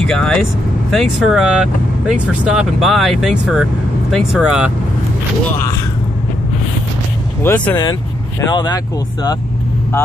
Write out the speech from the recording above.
You guys, thanks for stopping by. Thanks for listening and all that cool stuff.